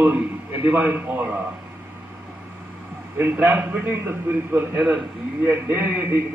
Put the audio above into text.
A divine aura in transmitting the spiritual energy and delineating.